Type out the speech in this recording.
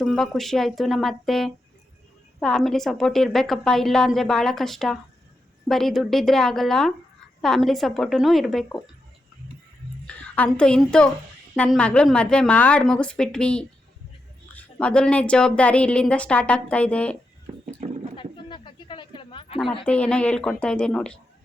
ತುಂಬ ಖುಷಿ ಆಯಿತು. ನಮ್ಮ ಅತ್ತೆ ಫ್ಯಾಮಿಲಿ ಸಪೋರ್ಟ್ ಇರಬೇಕಪ್ಪ, ಇಲ್ಲ ಅಂದರೆ ಭಾಳ ಕಷ್ಟ. ಬರೀ ದುಡ್ಡಿದ್ರೆ ಆಗಲ್ಲ, ಫ್ಯಾಮಿಲಿ ಸಪೋರ್ಟೂ ಇರಬೇಕು. ಅಂತೂ ಇಂತೂ ನನ್ನ ಮಗಳನ್ನ ಮದುವೆ ಮಾಡಿ ಮುಗಿಸ್ಬಿಟ್ವಿ. ಮೊದಲನೇ ಜವಾಬ್ದಾರಿ ಇಲ್ಲಿಂದ ಸ್ಟಾರ್ಟ್ ಆಗ್ತಾ ಇದೆ. ನಮ್ಮ ಅತ್ತೆ ಏನೋ ಹೇಳ್ಕೊಡ್ತಾ ಇದೆ ನೋಡಿ.